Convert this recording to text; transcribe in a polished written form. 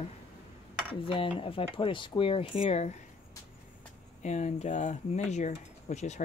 Then if I put a square here and measure, which is hard.